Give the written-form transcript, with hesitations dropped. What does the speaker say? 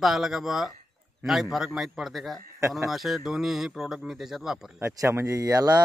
पाहिलं का बा काय फरक माहीत पडते का, म्हणून असे दोन्ही प्रोडक्ट मी त्याच्यात वापरले. अच्छा, म्हणजे याला.